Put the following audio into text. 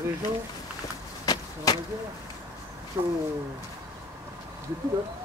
Des gens pendant la guerre qui ont des pilotes.